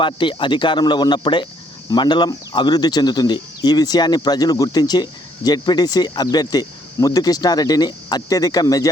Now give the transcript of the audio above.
Party అధికారంలో ఉన్నప్పుడే మండలం అభివృద్ధి చెందుతుంది. ఈ విషయాన్ని ప్రజలు గుర్తించి జెడ్పీటీసీ అభ్యర్థి ముద్దు కృష్ణారెడ్డిని అత్యధిక.